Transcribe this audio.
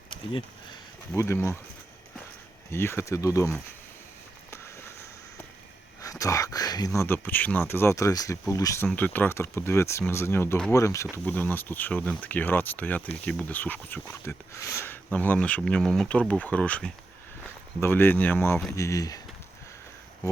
І будемо їхати додому. Так, і треба починати. Завтра, якщо вийде на той трактор подивитися, ми за нього договоримося, то буде у нас тут ще один такий град стояти, який буде сушку цю крутити. Нам головне, щоб в ньому мотор був хороший, давлення мав і.